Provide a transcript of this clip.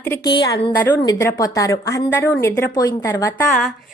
రాత్రికి అందరూ నిద్రపోతారు. అందరూ నిద్రపోయిన తర్వాత